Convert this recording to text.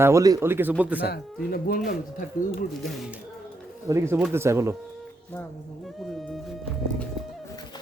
হ্যাঁ, অলি অলি কিছু বলতে চায়। তুই না বোন না, তুই থাকতে উপরে দেখেনি। অলি কিছু বলতে চায়, বলো। না, উপরে।